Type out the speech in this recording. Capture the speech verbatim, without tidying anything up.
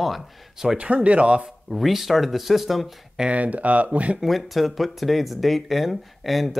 On. So I turned it off, restarted the system, and uh, went, went to put today's date in, and